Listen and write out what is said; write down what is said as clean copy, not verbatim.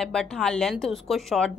But हाँ, length उसको short.